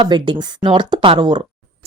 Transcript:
Weddings, north Paravur.